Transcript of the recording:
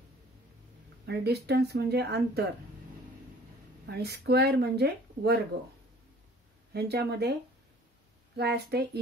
आणि डिस्टन्स म्हणजे अंतर आणि स्क्वेअर म्हणजे वर्ग. ह्यांच्यामध्ये काय असते?